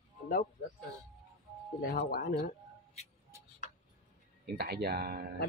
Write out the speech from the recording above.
Đốt với lại hoa quả nữa. Hiện tại giờ.